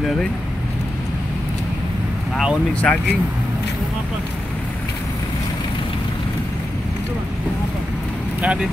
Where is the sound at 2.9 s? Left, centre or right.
Centre.